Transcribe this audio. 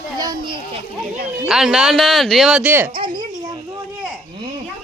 આ ના ના, રેવા દે.